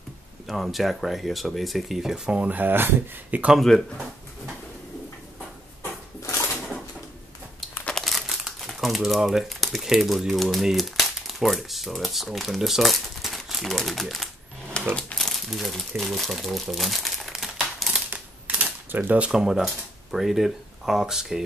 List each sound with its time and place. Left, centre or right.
0.5 s speech: centre
2.2 s speech: centre
2.5 s speech: right
3.5 s speech: centre
8.0 s speech: centre
14.8 s crumpling: centre
15.1 s crumpling: centre
16.0 s speech: centre
17.7 s typewriter: centre
18.1 s typewriter: right
19.1 s speech: centre